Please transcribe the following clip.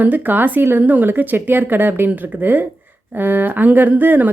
வந்து காசியிலேருந்து உங்களுக்கு செட்டியார் கடை அப்படின்னு இருக்குது. அங்கேருந்து நம்ம.